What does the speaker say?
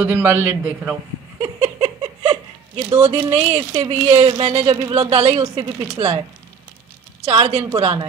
2 दिन बाद लेट देख रहा हूँ। ये 2 दिन नहीं, इससे भी, ये मैंने जो अभी व्लॉग डाला है उससे भी पिछला है, 4 दिन पुराना है।